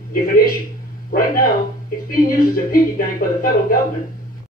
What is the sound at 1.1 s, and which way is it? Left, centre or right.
Speech, left.